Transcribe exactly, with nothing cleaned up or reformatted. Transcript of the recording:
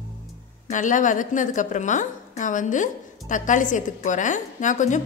நல்லா வதக்குனதுக்கப்புறமா நான் வந்து தக்காளி சேர்த்துக்க போகிறேன். நான் கொஞ்சம்